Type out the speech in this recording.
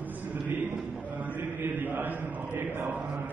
Ein bisschen bewegen, sehen wir die gleichen Objekte auf anderen.